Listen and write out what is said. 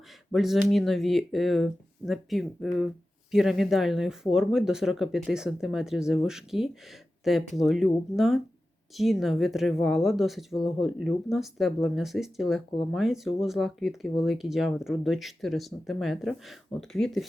Бальзамінові пірамідальної форми до 45 см заввишки, теплолюбна, тіновитривала, досить вологолюбна, стебла м'ясисті, легко ламаються, у вузлах квітки великі, діаметру до 4 см. От квіти.